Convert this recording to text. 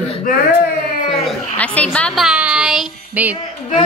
Bird. I say bye-bye, babe.